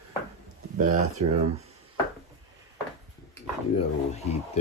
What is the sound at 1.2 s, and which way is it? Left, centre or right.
Speech, right.